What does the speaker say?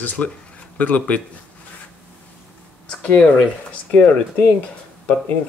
This is a little bit scary thing, but in